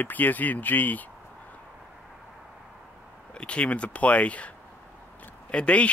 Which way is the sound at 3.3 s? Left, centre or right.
Centre.